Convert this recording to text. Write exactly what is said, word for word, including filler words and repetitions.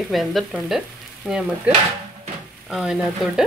വെന്തിട്ടുണ്ട്. ഇനി നമുക്ക് അതിനകത്തോട്ട്.